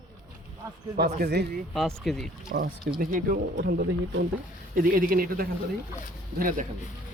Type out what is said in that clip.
5 KG. 5 KG, 5 KG. দেখি একটু ওঠান তো, দেখি একটু ওঠান তো। এদিকে নিয়ে একটু দেখান তো, দেখি ধরে দেখান।